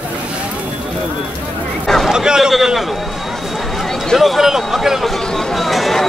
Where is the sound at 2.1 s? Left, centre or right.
Centre.